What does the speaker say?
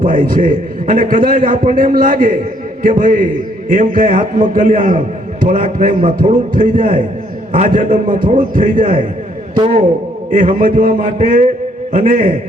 ઉપાય છે. અને કદાચ આપણને એમ લાગે કે ભાઈ એમ કઈ આત્મકલ્યાણ થોડાક ટાઈમમાં થોડું જ થઈ જાય, આ જન્મમાં થોડું જ થઈ જાય, તો એ સમજવા માટે અને